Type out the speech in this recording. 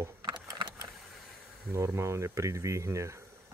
Normálne pridvihne.